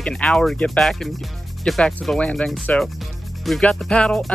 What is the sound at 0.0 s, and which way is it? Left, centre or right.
Speech, centre.